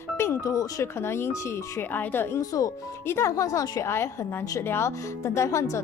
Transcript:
病毒是可能引起血癌的因素，一旦患上血癌很难治疗，等待患者。